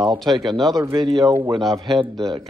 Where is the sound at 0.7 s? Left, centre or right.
Centre.